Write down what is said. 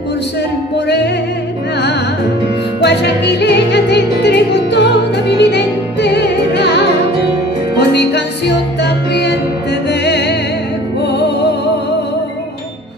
Por ser morena, guayaquileña, te entrego toda mi vida entera. Con mi canción también te dejo.